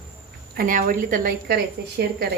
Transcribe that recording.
आणि आवडली तर लाईक करायचे, शेअर करायचे.